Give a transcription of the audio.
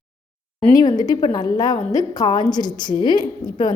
தண்ணி வந்துட்டு இப்போ நல்லா வந்து காஞ்சிருச்சு. இப்போ.